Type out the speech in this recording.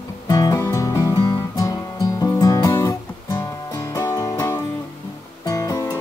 (no speech)